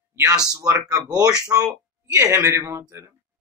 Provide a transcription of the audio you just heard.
या सुअर का गोश्त हो, ये है मेरे मोहतरम।